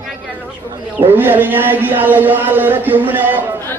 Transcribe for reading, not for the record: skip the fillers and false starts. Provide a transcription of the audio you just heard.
O wi aɓe ñaagui Allah yo Allah rokke wune o.